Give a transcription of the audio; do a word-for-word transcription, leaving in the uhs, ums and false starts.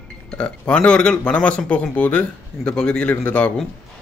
பாண்டவர்கள் வனவாசம் போகும்போது இந்த பகுதியில் இருந்ததாகவும்.